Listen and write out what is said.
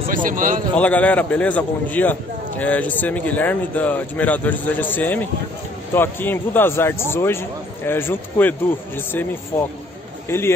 Foi semana. Fala galera, beleza? Bom dia. GCM Guilherme, da Admiradores da GCM. Tô aqui em Embu das Artes hoje, junto com o Edu, GCM em Foco. Ele